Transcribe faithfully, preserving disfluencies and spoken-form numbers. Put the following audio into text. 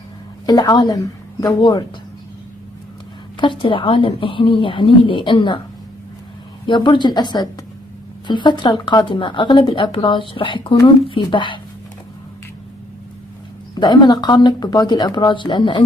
العالم، The World. كرت العالم هني يعني لي أن يا برج الأسد في الفترة القادمة أغلب الأبراج راح يكونون في بحث. دائما أقارنك بباقي الأبراج لأن.